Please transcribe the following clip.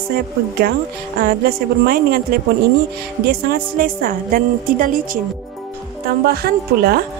Saya pegang, bila saya bermain dengan telefon ini, dia sangat selesa dan tidak licin. Tambahan pula,